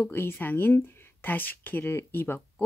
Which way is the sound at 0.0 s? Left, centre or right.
Left.